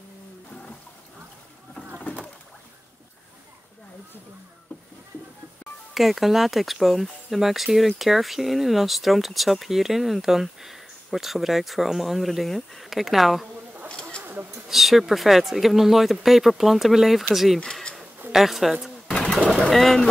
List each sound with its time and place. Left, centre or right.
5.9 s speech: centre
14.2 s a sound: right
14.7 s speech: centre
19.3 s bird: centre
19.7 s speech: centre